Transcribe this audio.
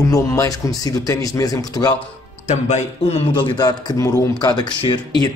O nome mais conhecido do ténis de mesa em Portugal, também uma modalidade que demorou um bocado a crescer e